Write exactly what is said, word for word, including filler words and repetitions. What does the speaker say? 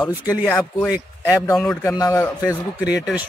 और उसके लिए आपको एक ऐप डाउनलोड करना होगा, फेसबुक क्रिएटर।